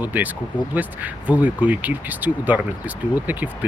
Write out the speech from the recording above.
Одеську область великою кількістю ударних безпілотників.